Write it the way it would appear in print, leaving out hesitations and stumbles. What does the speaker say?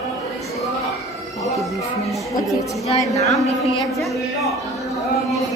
এদিকে বিষ্ণু মূর্তি রয়েছে। নাম লিখে।